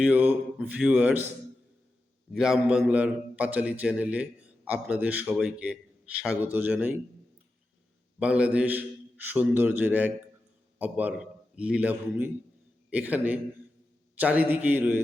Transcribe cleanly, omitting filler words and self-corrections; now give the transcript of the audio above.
প্রিয় ভিউয়ার্স, গ্রাম বাংলার পাঁচালী চ্যানেলে আপনাদের সবাইকে স্বাগত জানাই। বাংলাদেশ সৌন্দর্যের এক অপার লীলাভূমি। এখানে চারিদিকেই রয়েছে।